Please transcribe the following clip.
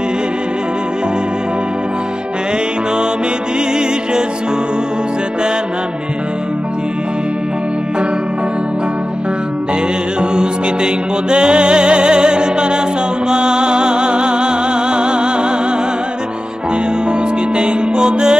Em nome de Jesus eternamente. Deus que tem poder para salvar, Deus que tem poder.